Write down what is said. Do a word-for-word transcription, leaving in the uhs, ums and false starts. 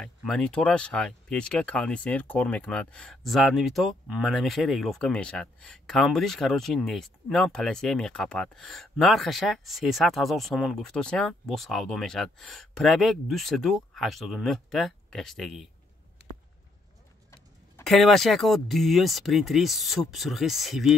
Монитораш ҳай, печка, кондитсионер кор мекунад, задний вид о манамихе регулировка мешавад, камбудиш, короче, нест. Инам полоса меқапад. Нархаша сесад ҳазор сомон гуфтосиян, бо савдо мешавад. Пробег дусаду ҳаштоду нӯҳта гаштагӣ. Кани, бачако, дуюм Спринтери суп сурхи.